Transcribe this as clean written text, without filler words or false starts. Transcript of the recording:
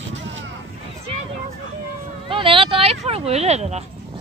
또 내가 또 아이폰을 보여줘야 되나?